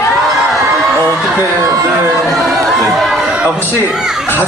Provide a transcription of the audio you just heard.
어떻게, 네. 네. 아, 혹시.